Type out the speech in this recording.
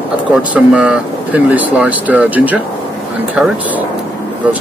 I've got some thinly sliced ginger and carrots. Goes